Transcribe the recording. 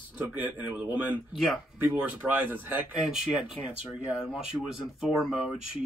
took it, and it was a woman. Yeah. People were surprised as heck. And she had cancer, yeah. And while she was in Thor mode, she